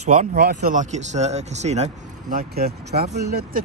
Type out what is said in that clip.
One, right, I feel like it's a casino, like a travel at the